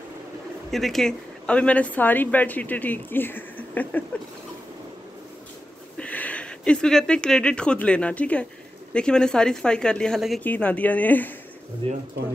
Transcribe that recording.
ये देखिए, अभी मैंने सारी बेडशीटें ठीक की। इसको कहते हैं क्रेडिट खुद लेना, ठीक है। देखिए मैंने सारी सफाई कर ली, हालांकि की नादिया ने।